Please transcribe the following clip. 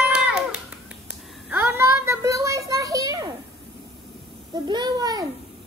Oh no, the blue one's not here. The blue one.